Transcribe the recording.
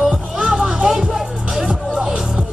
Agua.